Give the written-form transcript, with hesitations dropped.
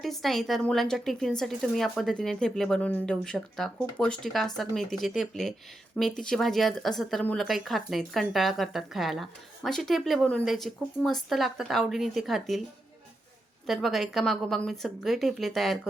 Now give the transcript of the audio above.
नाही तर मुलांच्या टिफिनसाठी तुम्ही या पद्धतीने थेपले बनवून देऊ शकता. खूप पौष्टिक असतात मेथीचे थेपले. मेथीची भाजी आज असं तर मुलं काही खात नाहीत, कंटाळा करतात खायला. मग असे थेपले बनवून द्यायचे, खूप मस्त लागतात, आवडीने ते खातील. तर बघा, एका मागोमाग मी सगळे ठेपले तयार.